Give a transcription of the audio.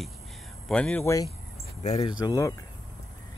But anyway, that is the look.